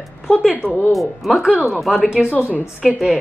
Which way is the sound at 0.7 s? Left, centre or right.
Left.